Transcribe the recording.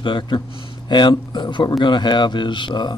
Vector. And what we're going to have is